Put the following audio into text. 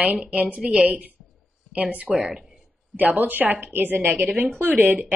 N to the eighth m squared. Double check, is a negative included?